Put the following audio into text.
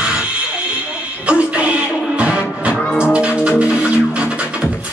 Who's bad?